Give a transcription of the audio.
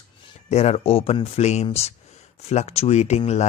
There are open flames, fluctuating light.